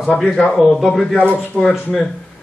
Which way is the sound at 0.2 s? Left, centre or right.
Centre.